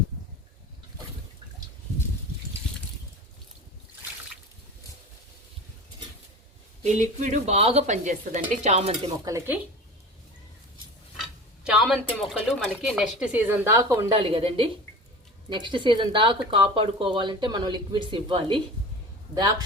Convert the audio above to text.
ఈ లిక్విడ్ బాగా పనిచేస్తుందండి చామంతి మొక్కలకి. చామంతి మొక్కలు మనకి నెక్స్ట్ సీజన్ దాకా ఉండాలి కదండి. నెక్స్ట్ సీజన్ దాకా కాపాడుకోవాలంటే మనం లిక్విడ్స్ ఇవ్వాలి. ద్రాక్ష.